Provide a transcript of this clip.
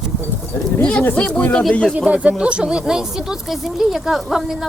Ні, ви Рішення сільської будете ради є про відповідати за те, що ви на інститутській землі, яка вам не